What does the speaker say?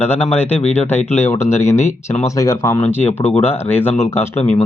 Brother number అయితే video title ఇవ్వడం జరిగింది. చిన్నముసలి గారి ఫామ్ నుంచి ఎప్పుడు కూడా రీజనబుల్ కాస్ట్లో మీ ముందు.